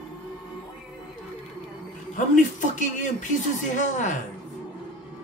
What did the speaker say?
How many fucking EMPs does he have?